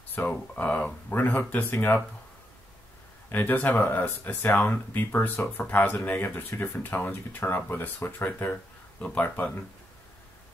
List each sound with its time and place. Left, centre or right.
0.1 s speech: left
3.3 s speech: left